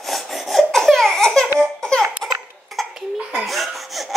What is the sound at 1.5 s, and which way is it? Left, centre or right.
Laughter, centre.